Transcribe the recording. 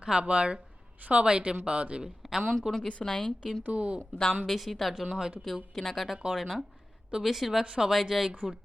খাবার সব আইটেম পাওয়া যাবে, এমন কোনো কিছু নাই, কিন্তু দাম বেশি, তার জন্য হয়তো কেউ কেনাকাটা করে না। তো বেশিরভাগ সবাই যায় ঘুরতে।